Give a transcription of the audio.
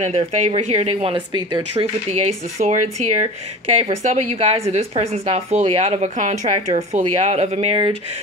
In their favor here. They want to speak their truth with the Ace of Swords here. Okay, for some of you guys, if this person's not fully out of a contract or fully out of a marriage,